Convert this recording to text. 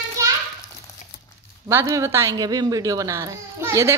बाद में बताएंगे, अभी हम वीडियो बना रहे हैं। ये देख।